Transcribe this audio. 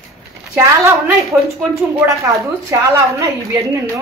చాలా ఉన్నాయి, కొంచెం కొంచెం కూడా కాదు, చాలా ఉన్నాయి ఇవన్నీ.